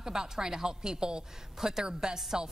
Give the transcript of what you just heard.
About trying to help people put their best self.